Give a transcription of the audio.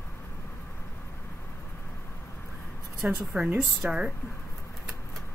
There's potential for a new start.